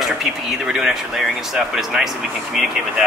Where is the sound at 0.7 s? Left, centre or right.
Centre.